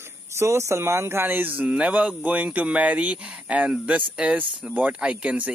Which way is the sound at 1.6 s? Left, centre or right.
Centre.